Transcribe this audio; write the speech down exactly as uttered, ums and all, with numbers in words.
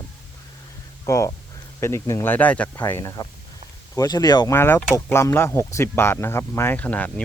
ก็เป็นอีกหนึ่งรายได้จากไผ่นะครับ ถัวเฉลี่ยออกมาแล้วตกลำละ หกสิบ บาทนะครับ ไม้ขนาดนิ้ว